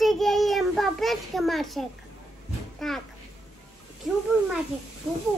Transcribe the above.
Ja jem papryczkę, Maciek. Tak. Próbuj, Maciek, próbuj.